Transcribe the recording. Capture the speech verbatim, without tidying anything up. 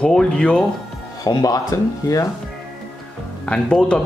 Hold your home button here, and both of